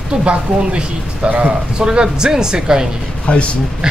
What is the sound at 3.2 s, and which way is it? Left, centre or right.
Speech, left.